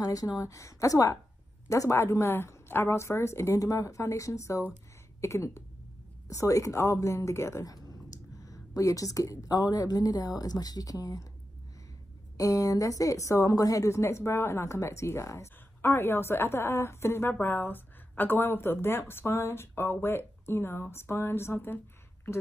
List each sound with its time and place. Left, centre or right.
0.0 s a woman's voice: left
8.5 s a woman's voice: left
12.4 s a woman's voice: left